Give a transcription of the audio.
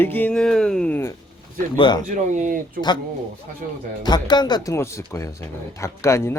애기는 이제 뭐야? 민물지렁이 쪽으로 사셔도 되는데 닭간 같은 거 쓸 거예요, 선생님. 닭간이나.